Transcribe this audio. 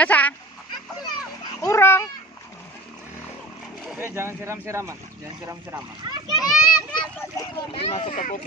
Sa. Urung. Jangan siram-siraman, jangan siram-siraman. Ini masuk ke kuping.